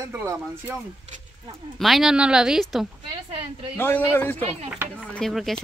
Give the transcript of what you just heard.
Dentro de la mansión. Maynor no lo ha visto. No, yo no lo he visto. Sí, porque